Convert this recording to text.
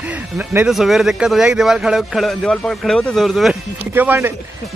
नहीं तो सवेरे दिक्कत हो जाएगी, दीवार पकड़ खड़े होते जोर जोर। क्यों पांडे?